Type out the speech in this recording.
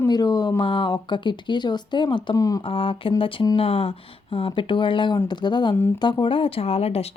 మీరు మా ఒక్క కిటికీ చూస్తే మొత్తం ఆ కింద చిన్న పెట్టుగోడలాగా ఉంటుంది కదా, అదంతా కూడా చాలా డస్ట్.